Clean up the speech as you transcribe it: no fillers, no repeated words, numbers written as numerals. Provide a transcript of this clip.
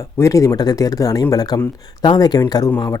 உயர்நீதிமன்றத்தில் தேர்தல் ஆணையம் விளக்கம். தவெகவின் கரூர் மாவட்ட.